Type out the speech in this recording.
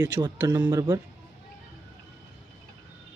74 number पर।